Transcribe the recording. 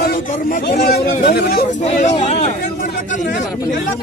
ಧರ್ಮ.